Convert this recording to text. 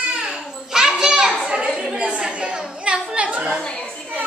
Catch him!